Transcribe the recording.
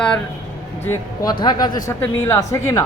আর যে কথা কাজের সাথে মিল আছে কি না।